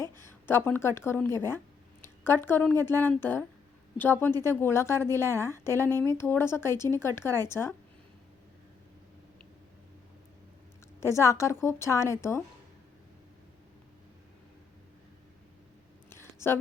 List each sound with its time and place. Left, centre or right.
0.0 s a woman's voice: centre
11.0 s a woman's voice: centre
16.0 s a sound: centre